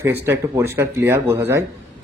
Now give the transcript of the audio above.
ফেসটা একটু পরিষ্কার ক্লিয়ার বোঝা যায়।